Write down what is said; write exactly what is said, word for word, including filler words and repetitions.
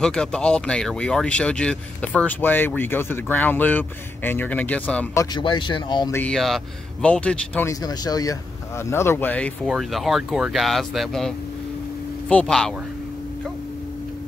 Hook up the alternator. We already showed you the first way where you go through the ground loop and you're gonna get some fluctuation on the uh, voltage. Tony's gonna show you another way for the hardcore guys that want full power. Cool.